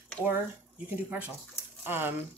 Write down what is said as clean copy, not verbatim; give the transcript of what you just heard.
Or you can do partial.